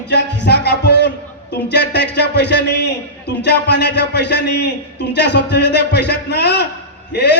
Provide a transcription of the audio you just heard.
तुमच्या खिसा कापून, तुमच्या टॅक्सच्या पैशानी, तुमच्या पाण्याच्या पैशानी, तुमच्या स्वच्छतेच्या पैशातनं हे.